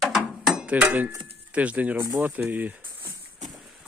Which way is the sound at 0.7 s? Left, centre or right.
Centre.